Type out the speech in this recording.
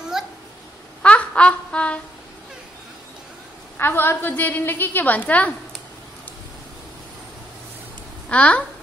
हा हा हा। अब अर्को जेरिनले के के भन्छ?